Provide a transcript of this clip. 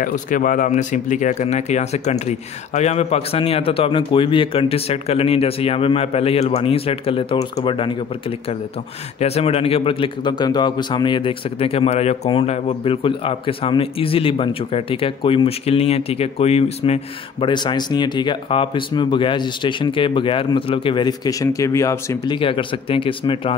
उसके बाद आपने सिंपली क्या करना है कि यहाँ से कंट्री, अब यहाँ पे पाकिस्तान नहीं आता तो आपने कोई भी एक कंट्री सेलेक्ट कर लेनी है। जैसे यहाँ पे मैं पहले ही अल्बानिया ही सेलेक्ट कर लेता हूँ और उसके बाद डन के ऊपर क्लिक कर देता हूँ। जैसे मैं डन के ऊपर क्लिक करता हूँ तो आपके सामने ये देख सकते हैं कि हमारा जो अकाउंट है वो बिल्कुल आपके सामने ईजिली बन चुका है, ठीक है। कोई मुश्किल नहीं है, ठीक है, कोई इसमें बड़े साइंस नहीं है, ठीक है। आप इसमें बगैर रजिस्ट्रेशन के, बगैर मतलब के वेरिफिकेशन के भी आप सिंपली क्या कर सकते हैं कि इसमें।